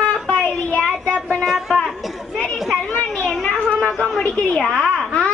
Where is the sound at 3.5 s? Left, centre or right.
Left.